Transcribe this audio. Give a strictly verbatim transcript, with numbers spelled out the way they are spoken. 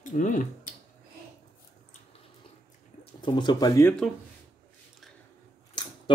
Hum. Toma o seu palito.